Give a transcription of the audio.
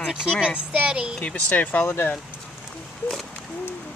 To keep it steady. Keep it steady. Follow Dad.